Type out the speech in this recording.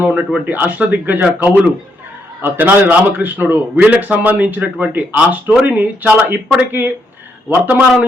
ఉన్నటువంటి అష్టదిగ్గజ కవులు తెనాలి రామకృష్ణుడు, వీళ్ళకి సంబంధించినటువంటి ఆ స్టోరీని చాలా ఇప్పటికీ వర్తమానం.